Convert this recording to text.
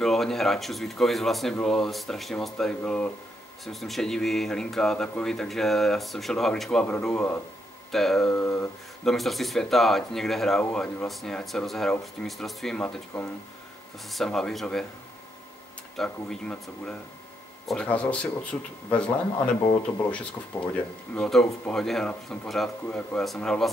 Bylo hodně hráčů z Vítkovic, vlastně bylo strašně moc, tady byl, si myslím, Šedivý, Hlinka a takový, takže já jsem šel do Havlíčkova Brodu a do mistrovství světa, ať někde hraju, ať se rozehraju před tím mistrovstvím a teďkom zase jsem v Havířově. Tak uvidíme, co bude. Odcházel jsi odsud ve zlém, anebo to bylo všecko v pohodě? Bylo to v pohodě, naprosto v pořádku, jako já jsem hrál dva